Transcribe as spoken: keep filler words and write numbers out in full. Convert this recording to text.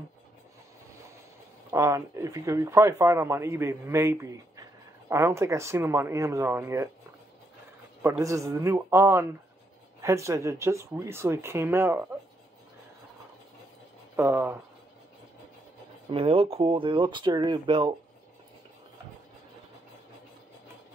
On if you could, you could probably find them on eBay, maybe. I don't think I've seen them on Amazon yet. But this is the new On headset that just recently came out. Uh, I mean, they look cool. They look sturdy, built.